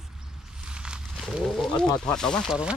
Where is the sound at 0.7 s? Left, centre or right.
Right.